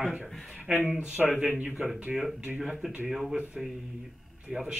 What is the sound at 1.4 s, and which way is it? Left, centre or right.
Speech, right.